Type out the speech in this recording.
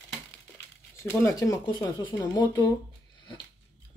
Sikoyo natie makoso na soso na moto.